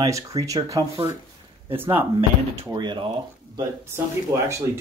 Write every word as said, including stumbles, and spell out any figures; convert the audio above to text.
Nice creature comfort. It's not mandatory at all, but some people actually